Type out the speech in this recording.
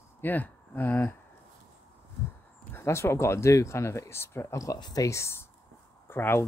Yeah, that's what I've got to do. Kind of express. I've got to face crowds.